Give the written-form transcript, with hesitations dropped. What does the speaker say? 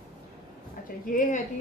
अच्छा, ये है जी।